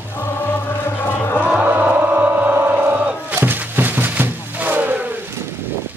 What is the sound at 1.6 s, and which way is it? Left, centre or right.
Music, right.